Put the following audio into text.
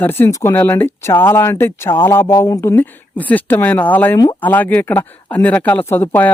దర్శించుకొని వెళ్ళండి. చాలా అంటే చాలా బాగుంటుంది, విశిష్టమైన ఆలయము. అలాగే ఇక్కడ అన్ని రకాల సదుపాయాలు.